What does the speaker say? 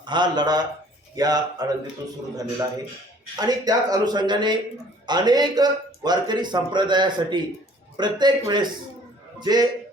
हा लढा या आळंदीतून सुरू झालेला आहे आणि त्याच अनुषंगाने अनेक वारकरी संप्रदायासाठी प्रत्येक वेळेस जे